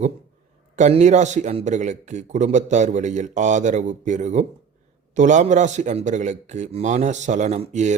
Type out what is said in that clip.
கன்னிராசி அன்பர்களுக்கு குடும்பத்தார் வழியில் ஆதரவு பெருகும். துலாம் ராசி அன்பர்களுக்கு மன சலனம்.